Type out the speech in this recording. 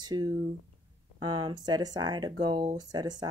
To set aside a goal, set aside.